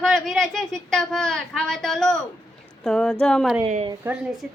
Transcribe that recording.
ફળ વીરા છે, સીતાફળ ખાવા તો લો. તો જો અમારે ઘરની.